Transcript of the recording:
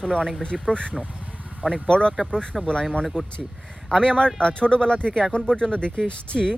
আসলে অনেক বেশি প্রশ্ন, অনেক বড় একটা প্রশ্ন বলে আমি মনে করছি। আমি আমার ছোটোবেলা থেকে এখন পর্যন্ত দেখে এসেছি।